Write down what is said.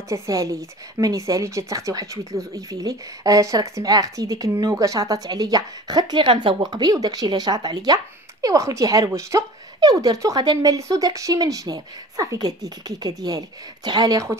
تساليت مني ساليت جات أختي واحد شوية لوز effilé، شاركت مع أختي ديك ال nougat شاطت عليا، خدت لي غنزوق بيه وداكشي اللي شاط عليا. ايوا خوتي هروشتو، ايوا درتو غادا نملسو داكشي من جناب. صافي قديت الكيكه ديالي. تعالي اخوتي.